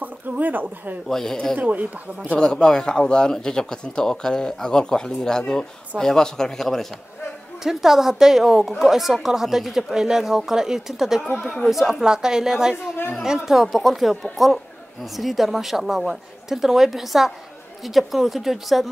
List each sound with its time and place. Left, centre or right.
0.0 s speech: right
1.0 s speech: centre
1.6 s speech: right
2.3 s speech: centre
7.6 s a woman's voice: centre